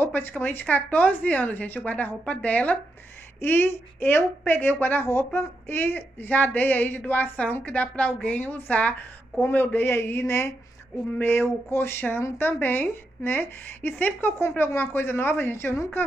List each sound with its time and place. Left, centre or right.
0.0 s a woman's voice: left
3.3 s a woman's voice: left
11.1 s a woman's voice: left
12.4 s a woman's voice: left